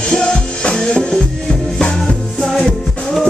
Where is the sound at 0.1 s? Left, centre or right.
Centre.